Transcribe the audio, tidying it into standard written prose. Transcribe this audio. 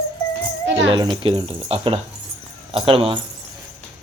ఇలా ఇలా నొక్కేది ఉంటుంది అక్కడ. అక్కడమా.